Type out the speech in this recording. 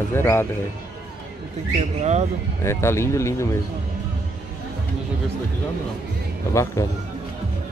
Zerado, velho. Não tem quebrado. É, tá lindo, lindo mesmo. Não joguei esse daqui já não. Tá bacana.